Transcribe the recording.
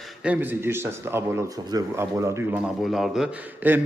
Evimizin giriş hissəsi də aboylar çox zövqlü aboylardır, yulan aboylardır. Evimiz